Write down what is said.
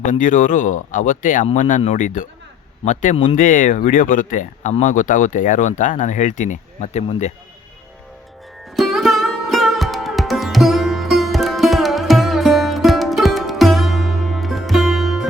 ಬಂದಿರೋರು ಅವತ್ತೇ ಅಮ್ಮನ ನೋಡಿದ್ದು. ಮತ್ತೆ ಮುಂದೆ ವಿಡಿಯೋ ಬರುತ್ತೆ, ಅಮ್ಮ ಗೊತ್ತಾಗುತ್ತೆ ಯಾರು ಅಂತ ನಾನು ಹೇಳ್ತೀನಿ ಮತ್ತೆ ಮುಂದೆ.